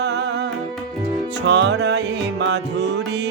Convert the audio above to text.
ছড়ায়ে মাধুরী।